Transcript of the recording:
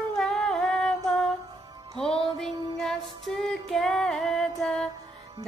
Forever, holding us together.